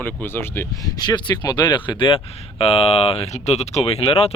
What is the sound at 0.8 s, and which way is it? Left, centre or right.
Speech, left.